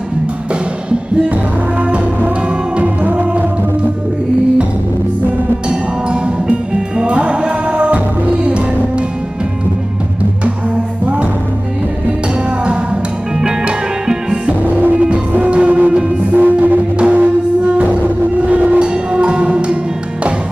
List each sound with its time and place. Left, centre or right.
1.8 s music: right
6.4 s music: right
13.4 s music: centre
14.8 s music: right
18.5 s train: right
18.8 s music: right